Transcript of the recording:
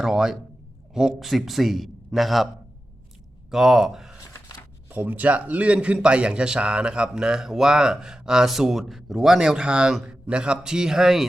2564 นะครับ ก็ ผมจะเลื่อนขึ้นไปอย่างช้าๆนะครับนะว่าสูตรหรือว่าแนวทางนะครับที่ให้